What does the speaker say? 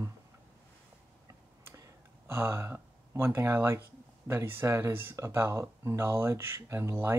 One thing I like that he said is about knowledge and light.